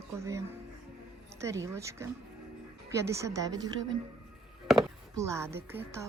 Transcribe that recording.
Тарілочки 59 гривень. Пледики.